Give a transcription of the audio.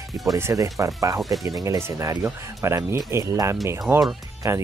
Y por ese desparpajo que tiene en el escenario, para mí es la mejor candidata.